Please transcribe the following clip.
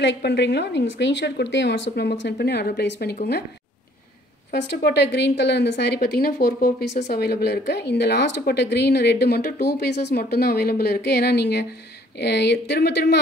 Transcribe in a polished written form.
Like பண்ணுறீங்களோ நீங்கள் screenshot கொடுத்து என் வாட்ஸ்அப் நம்பருக்கு சென்ட் பண்ணி ஆர்டர் ப்ளேஸ் பண்ணிக்கோங்க. ஃபஸ்ட்டு போட்ட க்ரீன் கலர் அந்த சாரீ பார்த்தீங்கன்னா 4 4 பீசஸ் அவைலபிள் இருக்குது. இந்த லாஸ்ட்டு போட்ட க்ரீன் ரெட்டு மட்டும் 2 பீசஸ் மட்டும்தான் அவைலபிள் இருக்குது. ஏன்னா நீங்கள் திரும்ப திரும்ப.